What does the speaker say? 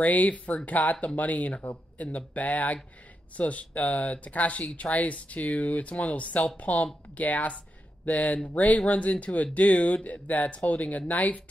Ray forgot the money in the bag. So Takashi tries to, it's one of those self-pump gas. Then Ray runs into a dude that's holding a knife.